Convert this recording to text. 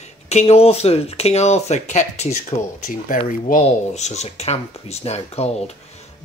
King Arthur kept his court in Bury Walls, as a camp is now called.